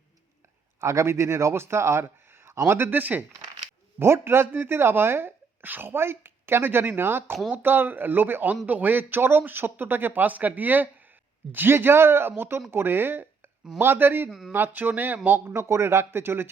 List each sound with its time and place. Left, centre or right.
0.8 s speech: right
4.0 s speech: right
14.3 s speech: centre
14.5 s speech: right
15.4 s speech: right